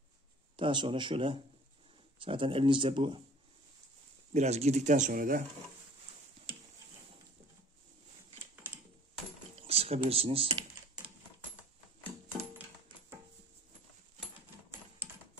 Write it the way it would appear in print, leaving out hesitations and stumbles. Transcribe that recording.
Daha sonra şöyle zaten elinizde bu biraz girdikten sonra da sıkabilirsiniz.